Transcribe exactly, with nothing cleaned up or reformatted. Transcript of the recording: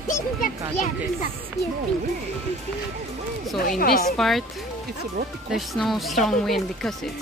Cottages. So in this part, there's no strong wind because it's